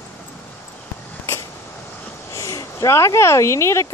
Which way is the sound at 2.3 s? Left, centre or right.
Left.